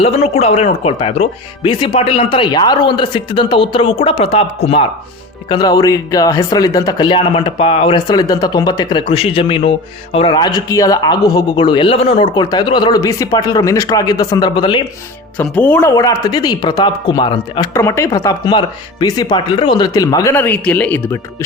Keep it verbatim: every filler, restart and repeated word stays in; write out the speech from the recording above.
ಎಲ್ಲವನ್ನೂ ಕೂಡ ಅವರೇ ನೋಡ್ಕೊಳ್ತಾ ಇದ್ರು. ಬಿ ಸಿ ಪಾಟೀಲ್ ನಂತರ ಯಾರು ಅಂದ್ರೆ ಸಿಗ್ತಿದ್ದಂಥ ಉತ್ತರವೂ ಕೂಡ ಪ್ರತಾಪ್ ಕುಮಾರ್. ಯಾಕಂದ್ರೆ ಅವ್ರೀಗ ಹೆಸರಲ್ಲಿದ್ದಂಥ ಕಲ್ಯಾಣ ಮಂಟಪ, ಅವ್ರ ಹೆಸರಲ್ಲಿದ್ದಂಥ ತೊಂಬತ್ತು ಎಕರೆ ಕೃಷಿ ಜಮೀನು, ಅವರ ರಾಜಕೀಯದ ಆಗು ಹೋಗುಗಳು ಎಲ್ಲವನ್ನೂ ನೋಡ್ಕೊಳ್ತಾ ಇದ್ರು. ಅದರಲ್ಲೂ ಬಿ ಸಿ ಪಾಟೀಲರು ಮಿನಿಸ್ಟರ್ ಆಗಿದ್ದ ಸಂದರ್ಭದಲ್ಲಿ ಸಂಪೂರ್ಣ ಓಡಾಡ್ತಿದ್ದಿದ್ದು ಈ ಪ್ರತಾಪ್ ಕುಮಾರ್ ಅಂತೆ. ಅಷ್ಟರ ಮಟ್ಟಿಗೆ ಪ್ರತಾಪ್ ಕುಮಾರ್ ಬಿ ಸಿ ಪಾಟೀಲರು ಒಂದು ರೀತಿಯಲ್ಲಿ ಮಗನ ರೀತಿಯಲ್ಲೇ ಇದ್ಬಿಟ್ರು.